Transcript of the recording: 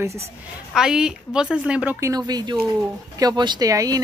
Aí, vocês lembram que no vídeo que eu postei aí, né?